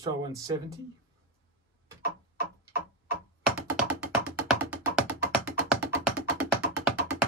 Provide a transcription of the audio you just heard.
Try 170.